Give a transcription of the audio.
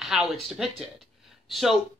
how it's depicted. So